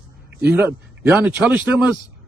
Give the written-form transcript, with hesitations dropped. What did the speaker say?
Yani çalıştığımız